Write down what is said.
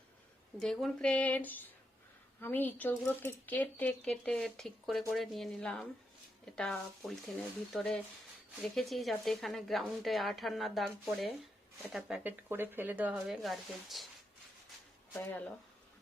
দেখুন ফ্রেন্ডস, আমি ইঁচড়গুলোকে কেটে কেটে ঠিক করে করে নিয়ে নিলাম। এটা পলিথিনের ভিতরে রেখেছি যাতে এখানে গ্রাউন্ডে আঠার না দাগ পড়ে। এটা প্যাকেট করে ফেলে দেওয়া হবে, গার্বেজ হয়ে গেল।